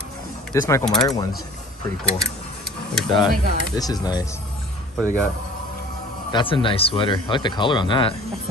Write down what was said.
This Michael Myers one's pretty cool. Look at that. Oh my God. This is nice. What do they got? That's a nice sweater. I like the color on that.